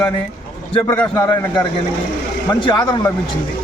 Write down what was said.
కానీ జయప్రకాష్ నారాయణ గారికి కానీ మంచి ఆదరణ లభించింది.